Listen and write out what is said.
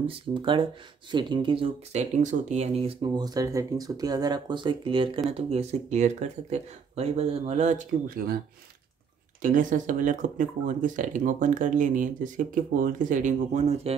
SIM card setting की जो settings होती है, यानी इसमें बहुत सारी सेटिंग्स होती है, अगर आपको उसे क्लियर करना है तो कैसे क्लियर कर सकते हैं, वही बताने वाला आज की वीडियो में। तो सबसे पहले आपको अपने फ़ोन की सेटिंग ओपन कर लेनी है। जैसे आपके फ़ोन की सेटिंग ओपन हो जाए।